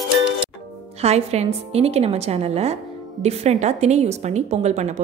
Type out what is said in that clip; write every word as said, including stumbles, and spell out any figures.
Hi friends, இன்றைக்கி நம்ம சேனலில் டிஃப்ரெண்ட்டாக திணை யூஸ் பண்ணி பொங்கல் பண்ண போகிறோம்.